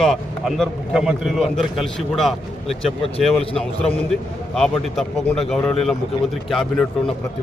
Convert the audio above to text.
అందరు ముఖ్యమంత్రులు అందరు కలిసి కూడా చేయవలసిన అవసరం ఉంది. కాబట్టి తప్పకుండా గౌరవనీయుల ముఖ్యమంత్రి క్యాబినెట్లో ఉన్న ప్రతి